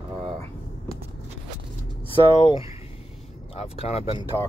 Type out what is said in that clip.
So I've kind of been talking.